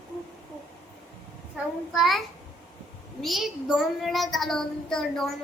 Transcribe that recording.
सांगू काय, मी दोन वेळा आलो होतो, दोन.